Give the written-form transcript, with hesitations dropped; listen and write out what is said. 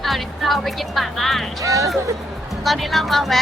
เอาเนี่ยเราไปกินหม่าล่า ตอนนี้เรามาแวะ